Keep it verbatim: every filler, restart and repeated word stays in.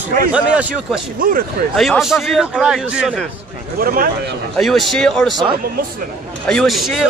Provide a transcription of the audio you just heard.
Let me ask you a question. Ludicrous. How Are you a Shia does he look like or are you a Sunni? Jesus? What am I? Are you a Shia or a Sunni? I'm a Muslim. Are you a Shia?